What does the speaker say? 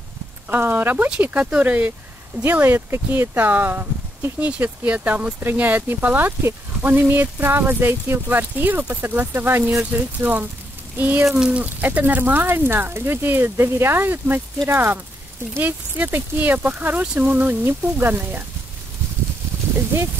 Рабочий, который делает какие-то технические, там, устраняет неполадки, он имеет право зайти в квартиру по согласованию с жильцом. И это нормально, люди доверяют мастерам. Здесь все такие по-хорошему, ну, не пуганные. Здесь